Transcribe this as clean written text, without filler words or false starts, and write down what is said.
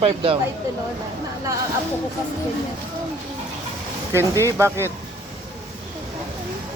5 daw. Ito, Lola. Naalala ko kasi ganyan. Candy, bakit?